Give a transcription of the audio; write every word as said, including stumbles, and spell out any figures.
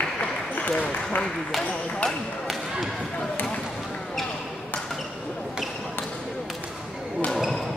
这个强几个。